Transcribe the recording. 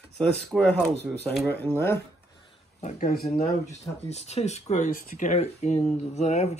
So those square holes we were saying right in there, that goes in there. We just have these two screws to go in there.